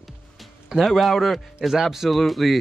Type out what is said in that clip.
That router is absolutely